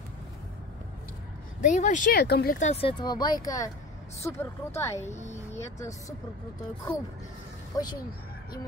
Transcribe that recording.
Да и вообще комплектация этого байка супер крутая, и это супер крутой куб. Очень.